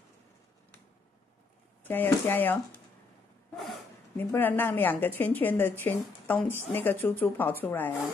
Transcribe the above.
加油加油！你不能让两个圈圈的圈东西那个珠珠跑出来哦。